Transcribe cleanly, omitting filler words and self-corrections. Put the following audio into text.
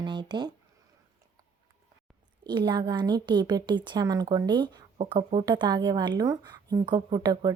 నేనైతే. ఇలా కానీ టీ పెట్టి ఇచ్చామనుకోండి, ఒక పూట తాగే వాళ్ళు ఇంకో పూట కూడా.